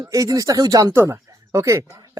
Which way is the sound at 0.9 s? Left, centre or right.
Right.